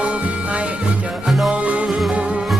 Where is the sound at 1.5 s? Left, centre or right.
Right.